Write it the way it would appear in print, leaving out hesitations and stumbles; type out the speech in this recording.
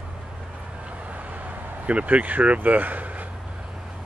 Get a picture of the